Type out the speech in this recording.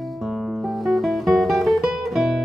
(no speech)